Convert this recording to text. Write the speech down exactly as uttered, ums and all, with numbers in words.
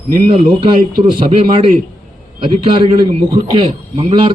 ನಿನ್ನ ಲೋಕಾಯುಕ್ತರು ಸಭೆ ಮಾಡಿ ಅಧಿಕಾರಿಗಳಿಗೆ ಮುಖಕ್ಕೆ ಮಂಗಳಾರತಿ.